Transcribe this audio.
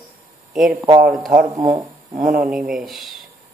এরপর ধর্ম মনোনিবেশ।